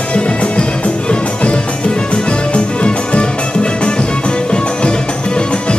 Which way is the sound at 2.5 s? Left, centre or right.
Left.